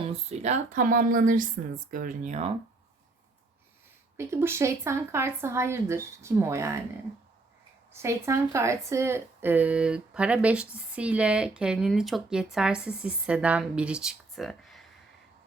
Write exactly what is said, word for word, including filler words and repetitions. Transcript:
Onlusuyla tamamlanırsınız görünüyor. Peki bu şeytan kartı hayırdır? Kim o yani? Şeytan kartı e, para beşlisiyle kendini çok yetersiz hisseden biri çıktı.